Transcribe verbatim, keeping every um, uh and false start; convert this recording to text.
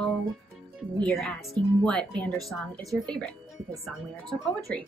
We are asking what band or song is your favorite, because song lyrics are poetry.